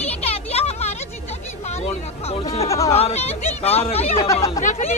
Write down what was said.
ये कह दिया हमारे जीजा की मान नहीं रखा। कौन सी कहाँ रख दिया मान?